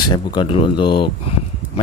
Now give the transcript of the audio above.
Saya buka dulu untuk.